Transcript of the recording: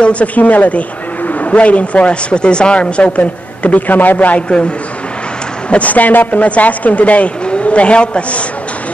Of humility, waiting for us with his arms open to become our bridegroom. Let's stand up and let's ask him today to help us.